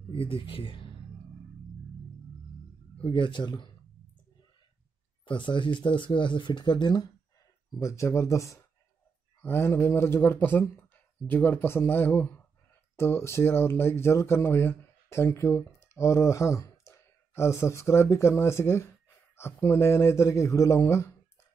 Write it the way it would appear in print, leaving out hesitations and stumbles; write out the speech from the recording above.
ये देखिए हो गया चालू। बस ऐसे इस तरह इसको ऐसे फिट कर देना, बस ज़बरदस्त आया ना भाई मेरा जुगाड़ पसंद। जुगाड़ पसंद आए हो तो शेयर और लाइक ज़रूर करना भैया, thank you. और हाँ, और सब्सक्राइब भी करना, ऐसे के आपको मैं नए नए तरह के वीडियो लाऊंगा।